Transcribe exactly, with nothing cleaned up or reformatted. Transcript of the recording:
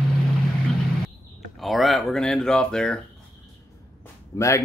All right, we're gonna end it off there. Mag.